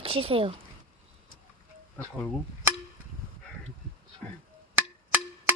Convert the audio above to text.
치세요. 딱 걸고.